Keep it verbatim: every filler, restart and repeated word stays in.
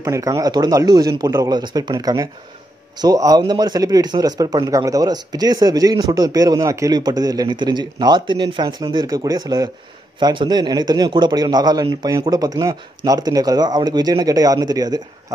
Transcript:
பண்ணியிருக்காங்க. அதை தொடர்ந்து அல்லு அர்ஜுன் போன்றவங்களை ரெஸ்பெக்ட் பண்ணியிருக்காங்க. ஸோ அந்த மாதிரி செலிபிரிட்டிஸ் வந்து ரெஸ்பெக்ட் பண்ணியிருக்காங்களே தவிர விஜய் சார் விஜய்னு சொல்லிட்டு ஒரு பேர் வந்து நான் கேள்விப்பட்டதே இல்லை. எனக்கு தெரிஞ்சு நார்த் இந்தியன் ஃபேன்ஸ்லேருந்து இருக்கக்கூடிய சில ஃபேன்ஸ் வந்து எனக்கு தெரிஞ்ச கூட படிக்கிற நாகாலாந்து பையன் கூட பார்த்தீங்கன்னா நார்த் இந்தியாக்காரர் தான். அவனுக்கு விஜய்னா கேட்டால் யாருன்னு தெரியாது.